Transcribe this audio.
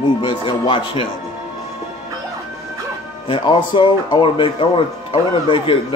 Movements and watch him. And also, I want to make it.